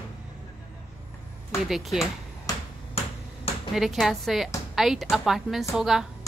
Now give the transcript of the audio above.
ये देखिए, मेरे ख्याल से 8 अपार्टमेंट्स होगा।